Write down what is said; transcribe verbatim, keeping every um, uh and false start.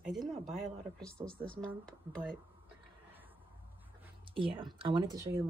I did not buy a lot of crystals this month, but yeah, I wanted to show you the